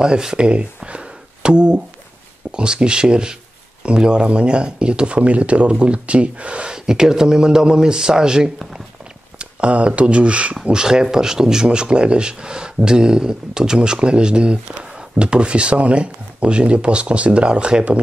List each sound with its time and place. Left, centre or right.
0.0 s speech: centre